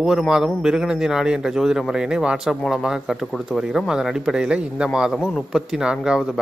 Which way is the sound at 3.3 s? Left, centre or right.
Centre.